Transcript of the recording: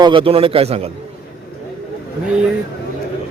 भागातून आणि काय सांगाल? मी.